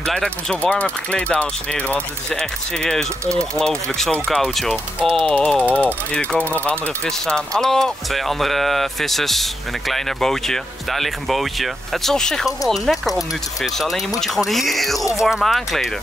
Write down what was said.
Blij dat ik me zo warm heb gekleed, dames en heren, want het is echt serieus ongelooflijk zo koud, joh. Oh, oh, oh. Hier komen nog andere vissers aan. Hallo! Twee andere vissers met een kleiner bootje. Daar ligt een bootje. Het is op zich ook wel lekker om nu te vissen, alleen je moet je gewoon heel warm aankleden.